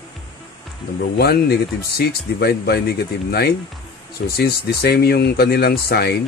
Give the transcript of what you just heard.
Number 1, negative 6 divided by negative 9. So since the same yung kanilang sign,